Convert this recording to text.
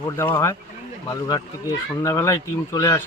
খবর দেওয়া হয়। বালুরঘাট থেকে সন্ধ্যাবেলায় টিম চলে আসে।